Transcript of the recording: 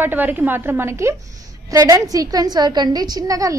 Part వరకు మాత్రం మనకి thread and sequence work అండి. చిన్నగా.